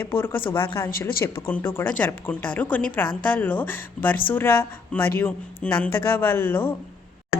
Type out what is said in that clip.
పూర్వక శుభాకాంక్షలు చెప్పుకుంటూ కూడా జరుపుకుంటారు. కొన్ని ప్రాంతాల్లో బర్సూరా మరియు నందగావాల్లో.